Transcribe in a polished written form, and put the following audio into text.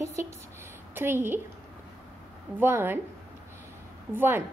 6 3 1 1।